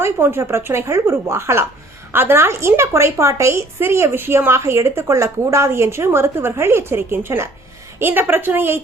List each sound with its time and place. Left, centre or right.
0.0 s a woman's voice: right